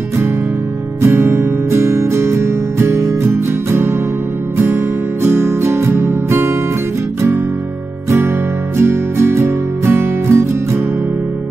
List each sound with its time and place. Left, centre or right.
1.0 s music: right
8.7 s music: right